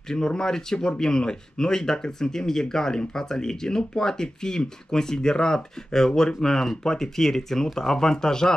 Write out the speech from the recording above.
Prin urmare, ce vorbim noi? Noi, dacă suntem egali în fața legii, nu poate fi considerat, ori poate fi reținut avantajat.